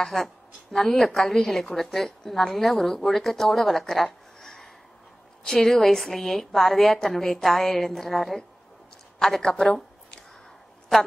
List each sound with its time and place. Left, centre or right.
0.0 s a woman's voice: centre
9.4 s a woman's voice: centre